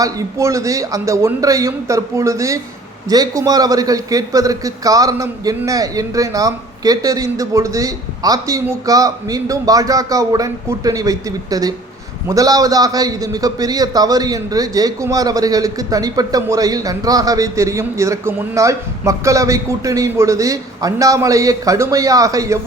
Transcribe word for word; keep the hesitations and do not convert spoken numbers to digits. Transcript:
இப்பொழுது அந்த ஒன்றையும் தற்பொழுது ஜெயக்குமார் அவர்கள் கேட்பதற்கு காரணம் என்ன என்று நாம் கேட்டறிந்த பொழுது, அதிமுக மீண்டும் பாஜகவுடன் கூட்டணி வைத்துவிட்டது. முதலாவதாக இது மிகப்பெரிய தவறு என்று ஜெயக்குமார் அவர்களுக்கு தனிப்பட்ட முறையில் நன்றாகவே தெரியும். இதற்கு முன்னால் மக்களவை கூட்டணியின் பொழுது அண்ணாமலையை கடுமையாக.